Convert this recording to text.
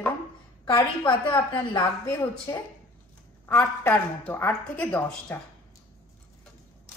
কারি পাতা আপনার লাগবে হচ্ছে 8টার মতো, 8 থেকে 10টা।